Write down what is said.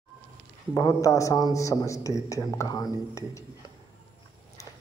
बहुत आसान समझते थे हम कहानी तेरी।